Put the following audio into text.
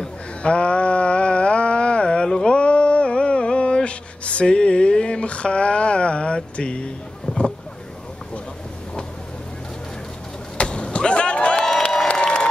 על ראש שמחתי. מזל טוב!